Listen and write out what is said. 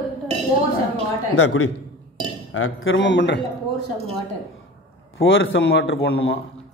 Pour some water. இந்தா குடி. அக்கிரமம் பண்ணுற. Pour some water. Pour some water போடணுமா?